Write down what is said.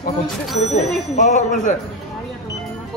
あ、こっちでこれこう。あー、ごめんなさい。ありがとうございます。